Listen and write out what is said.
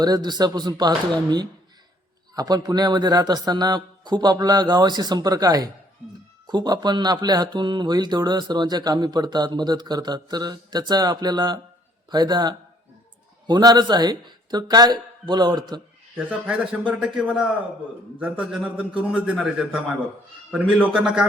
बऱ्याच दिवसापासून पाहतो आम्ही, आपण पुण्यामध्ये राहत असताना खूप आपला गावाशी संपर्क आहे. खूप आपण आपल्या हातून होईल तेवढं सर्वांच्या कामी पडतात, मदत करतात, तर त्याचा आपल्याला फायदा होणारच आहे. तर काय बोलावं वाटतं? त्याचा फायदा 100% मला जनता जनार्दन करूनच देणार आहे, जनता मायबाप. पण मी लोकांना काय